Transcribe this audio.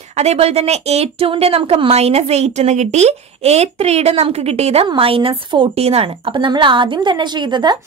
അതേപോലെ തന്നെ A2-ന്റെ നമുക്ക് -8 എന്ന് കിട്ടി. A3-യുടെ നമുക്ക് കിട്ടിയത് -14 ആണ്. അപ്പൊ നമ്മൾ ആദ്യം തന്നെ ചെയ്തത്